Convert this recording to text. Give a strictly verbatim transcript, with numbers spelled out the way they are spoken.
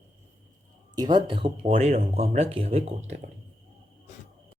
এবার দেখো পরের অঙ্ক আমরা কীভাবে করতে পারি।